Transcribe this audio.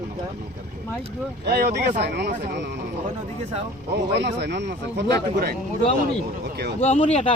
এই ওদিকে চাই, no, no, চাই, no, no, no. ওদিকে চাও। ও, no, চাই, no, no, চাই। কত একটু ঘুরাই। গুয়ামুরি। ওকে, ওকে। গুয়ামুরি এটা।